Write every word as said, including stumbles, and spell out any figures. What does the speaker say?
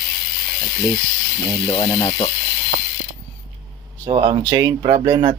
At least nahinloan na nato. So ang chain problem nato.